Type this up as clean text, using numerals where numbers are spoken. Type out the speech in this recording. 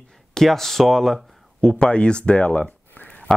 que assola o país dela.